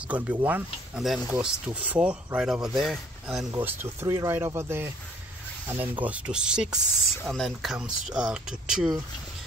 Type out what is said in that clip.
It's going to be 1, and then goes to 4 right over there, and then goes to 3 right over there, and then goes to 6, and then comes to 2.